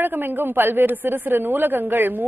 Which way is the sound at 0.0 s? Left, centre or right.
Right.